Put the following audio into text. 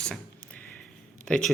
Та